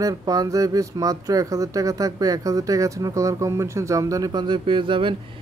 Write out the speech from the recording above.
Panjabi piece মাত্র 1000 টাকা থাকবে। 1000 টাকা আছে কালার কম্বিনেশন জামদানি পাঞ্জাবি পেয়ে যাবেন।